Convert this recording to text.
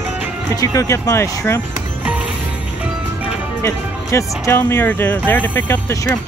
Could you go get my shrimp? Just tell me you're there to pick up the shrimp.